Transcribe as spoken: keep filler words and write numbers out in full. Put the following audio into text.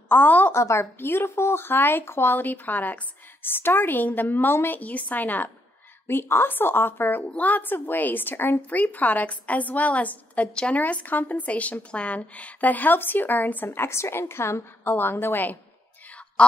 All of our beautiful, high-quality products, starting the moment you sign up. We also offer lots of ways to earn free products as well as a generous compensation plan that helps you earn some extra income along the way.